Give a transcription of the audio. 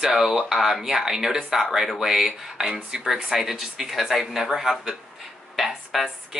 So yeah, I noticed that right away. I'm super excited just because I've never had the best, best skin.